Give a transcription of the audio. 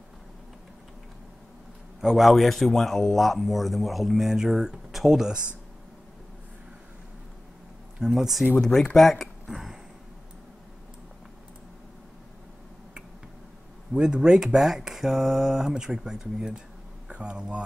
Oh wow, we actually want a lot more than what Hold'em Manager told us. And let's see with rakeback. With rakeback, how much rakeback did we get? Caught a lot.